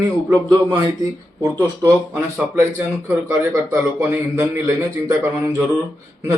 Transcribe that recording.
ઉપલબ્ધ માહિતી, પૂરતો સ્ટોક અને સપ્લાય ચેન કાર્ય કરતા લોકોને ઇંધણની લઈને ચિંતા કરવાની જરૂર નથી.